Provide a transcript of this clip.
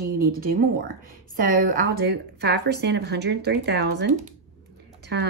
You need to do more. So I'll do 5% of 103,000 times.